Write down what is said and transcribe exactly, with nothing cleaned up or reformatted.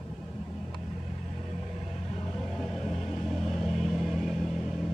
(no speech)